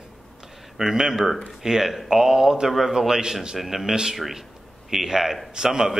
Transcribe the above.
Remember, he had all the revelations in the mystery. He had some of